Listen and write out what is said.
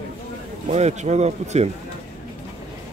Mai e ceva, dar puțin.